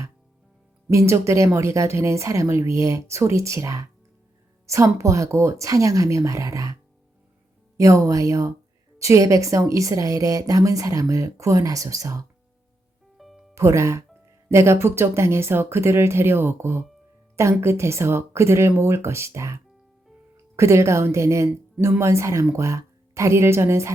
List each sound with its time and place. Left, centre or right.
0.9 s speech: right
7.8 s a woman's voice: right
13.1 s music: centre
13.5 s speech: right